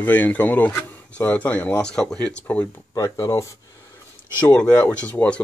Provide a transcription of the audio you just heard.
VN Commodore. So it's only going to last a couple of hits, probably break that off. Short of that, which is why it's got